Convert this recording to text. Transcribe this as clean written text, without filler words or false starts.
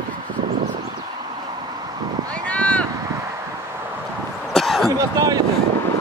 Bijna! Waar sta je?